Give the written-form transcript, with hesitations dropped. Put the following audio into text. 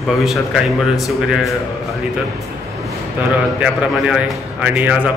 भविष्यात काही इमर्जन्सी वगैरे आली तर त्याप्रमाणे आहे. आणि आज.